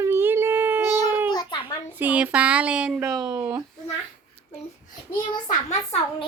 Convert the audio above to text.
มีเลย นี่มันเปิดสามารถ สีฟ้า rainbow ดูนะมันนี่มันสามารถส่องใน